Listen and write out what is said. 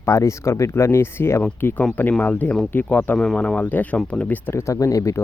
Per square ফিটগুলো নিয়েছি এবং কী company মাল দিয়ে এবং কী কত মানা মাল দিয়ে সম্পূর্ণ বিস্তারিত থাকবেন এই ভিডিও।